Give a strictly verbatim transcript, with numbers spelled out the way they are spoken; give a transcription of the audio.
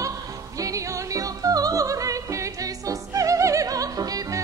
Vieni al mio cuore che te sospira, che.